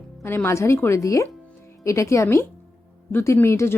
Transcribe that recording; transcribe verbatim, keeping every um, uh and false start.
মানে মাঝারি করে দিয়ে এটাকে আমি দু তিন মিনিটের জন্য।